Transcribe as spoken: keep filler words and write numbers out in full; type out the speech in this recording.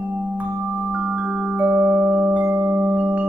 (no speech)